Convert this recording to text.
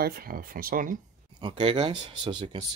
From Sony. Okay guys, so as you can see,